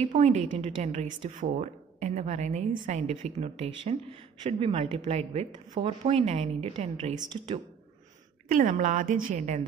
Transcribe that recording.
3.8 into 10 raise to 4 എന്ന് പറയുന്ന ഈ scientific notation should be multiplied with 4.9 into 10 raise to 2. ഇതിൽ നമ്മൾ ആദ്യം ചെയ്യേണ്ടത് എന്താ?